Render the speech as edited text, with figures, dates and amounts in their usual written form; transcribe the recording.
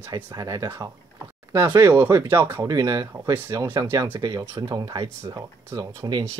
材质还来得好。那所以我会比较考虑呢，会使用像这样子个有纯铜材质这种充电线。